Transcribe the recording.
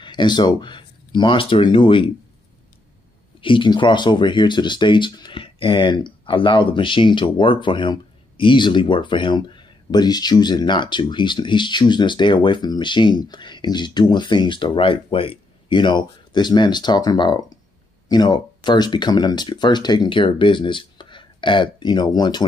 And so Monster Inoue, he can cross over here to the States and allow the machine to work for him, easily work for him, but he's choosing not to. He's choosing to stay away from the machine, and he's doing things the right way. You know, this man is talking about, you know, first becoming undisputed, first taking care of business at, you know, 120.